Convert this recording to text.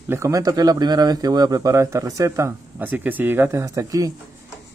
Les comento que es la primera vez que voy a preparar esta receta, así que si llegaste hasta aquí,